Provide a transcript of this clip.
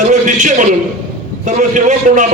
सर्व शिष्य म्हणून, सर्व सेवक म्हणून.